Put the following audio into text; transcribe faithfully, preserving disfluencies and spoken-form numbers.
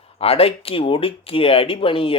அடக்கி ஒடுக்கி அடிபணிய.